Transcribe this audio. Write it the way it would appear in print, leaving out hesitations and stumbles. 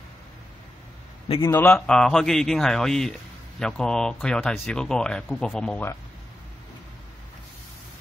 你見到啦，啊，開機已經係可以有個佢有提示嗰個 Google 服務嘅。